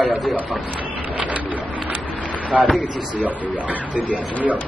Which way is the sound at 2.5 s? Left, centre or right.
Right.